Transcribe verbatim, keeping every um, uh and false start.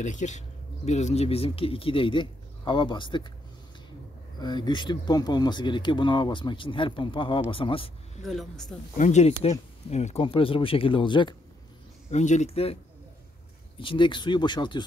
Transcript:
Gerekir. Biraz önce bizimki ikideydi. Hava bastık. Ee, güçlü bir pompa olması gerekiyor. Buna hava basmak için her pompa hava basamaz. Böyle olması lazım. Öncelikle evet, kompresör bu şekilde olacak. Öncelikle içindeki suyu boşaltıyorsunuz.